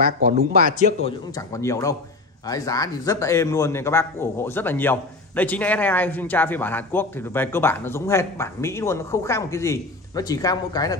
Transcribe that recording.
Bác còn đúng 3 chiếc thôi chứ cũng chẳng còn nhiều đâu. Đấy, giá thì rất là êm luôn nên các bác cũng ủng hộ rất là nhiều. Đây chính là S22 Ultra phiên bản Hàn Quốc, thì về cơ bản nó giống hệt bản Mỹ luôn, nó không khác một cái gì. Nó chỉ khác một cái là.